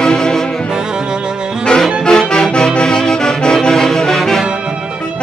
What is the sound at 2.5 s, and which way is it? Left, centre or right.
Music, left.